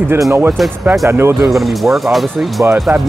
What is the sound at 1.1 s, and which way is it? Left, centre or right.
Speech, right.